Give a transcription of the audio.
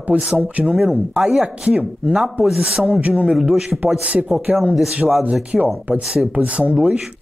Posição de número 1. Aí aqui, na posição de número 2, que pode ser qualquer um desses lados aqui, ó, pode ser posição 2.